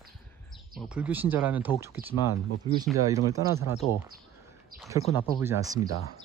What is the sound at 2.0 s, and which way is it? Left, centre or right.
Speech, right.